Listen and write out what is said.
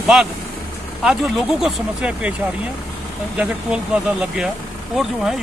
बाद आज जो लोगों को समस्याएं पेश आ रही हैं, जैसे टोल प्लाजा लग गया और जो है।